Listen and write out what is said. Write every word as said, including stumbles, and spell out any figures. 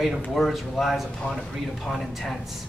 Of words relies upon agreed upon intents.